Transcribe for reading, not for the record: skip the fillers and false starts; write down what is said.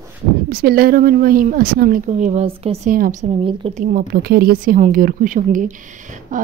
बिस्मिल्लाहिर्रहमानिर्रहीम। अस्सलाम वालेकुम व्यूअर्स, कैसे हैं आप सब? उम्मीद करती हूँ आप लोग खैरियत से होंगे और खुश होंगे।